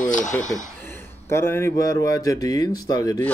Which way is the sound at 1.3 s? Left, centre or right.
Centre.